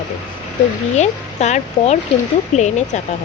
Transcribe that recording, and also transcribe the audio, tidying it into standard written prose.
তো গিয়ে তারপর কিন্তু প্লেনে চাপা হবে।